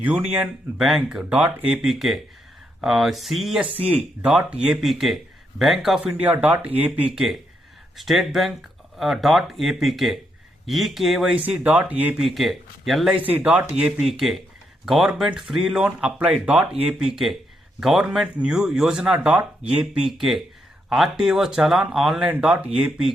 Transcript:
Union Bank .apk, CSC .apk, Bank of India .apk, State Bank .apk, eKYC .apk, LIC .apk, government free loan apply .apk, government new Yojana .apk, RTO challan online .apk.